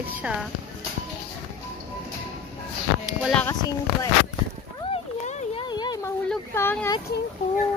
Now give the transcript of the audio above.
Siya. Wala kasing flight. Ay, ay, ay, ay. Mahulog pa ang aking phone.